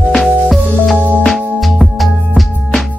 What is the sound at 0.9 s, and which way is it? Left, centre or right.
Music, right.